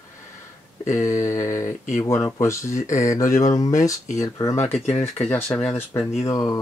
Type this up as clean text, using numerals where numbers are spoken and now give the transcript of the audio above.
Y bueno, pues no llevan un mes y el problema que tiene es que ya se me ha desprendido.